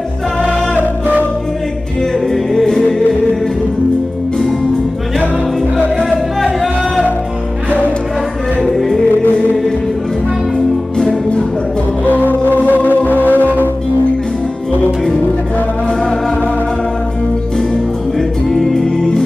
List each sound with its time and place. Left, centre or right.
2.1 s music: centre
12.1 s music: left
12.7 s music: left
18.5 s music: centre